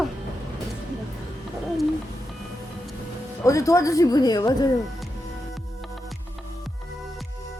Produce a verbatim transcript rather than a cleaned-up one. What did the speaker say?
어제 도와주신 분이에요. 맞아요.